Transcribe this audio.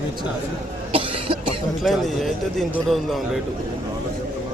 ఎట్లయింది అయితే దీంతో వదులుదాం రేటు.